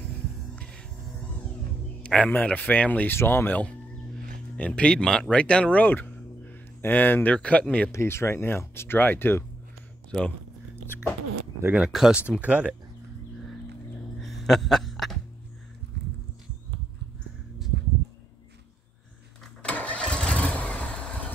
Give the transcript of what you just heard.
I'm at a family sawmill in Piedmont, right down the road. And they're cutting me a piece right now. It's dry too. So they're going to custom cut it.